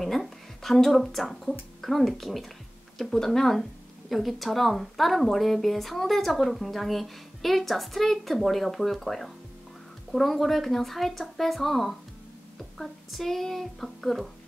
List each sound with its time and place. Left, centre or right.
0.0 s speech: centre